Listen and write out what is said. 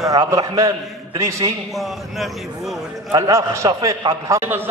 عبد الرحمن دريسي، الأخ شفيق عبد الحق.